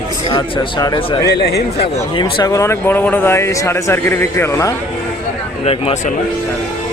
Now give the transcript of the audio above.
আচ্ছা, 4.5। হিমসাগর। হিমসাগর অনেক বড় বড় দায়, 4.5 করে বিক্রি হলো না? দেখ মাশাআল্লাহ।